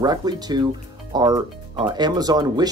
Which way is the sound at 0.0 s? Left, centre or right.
Centre.